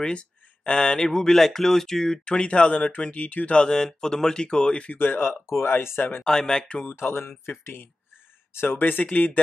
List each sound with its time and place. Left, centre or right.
0.0 s a sound: left
0.7 s speech: centre
2.2 s speech: left
3.5 s speech: centre
4.9 s speech: left
6.2 s speech: centre
6.9 s speech: left
8.5 s speech: left